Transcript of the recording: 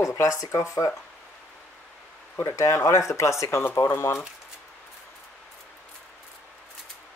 Pull the plastic off it, put it down. I left the plastic on the bottom one.